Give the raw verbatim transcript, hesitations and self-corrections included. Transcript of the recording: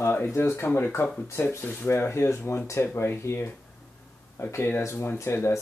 Uh, it does come with a couple tips as well. Here's one tip right here. Okay, that's one tip. That's